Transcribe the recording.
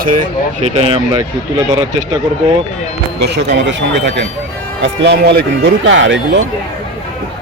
সেটাই আমরা একটু তুলে ধরার চেষ্টা করব। দর্শক আমাদের সঙ্গে থাকেন। আসসালামু আলাইকুম। গরু কার এগুলো?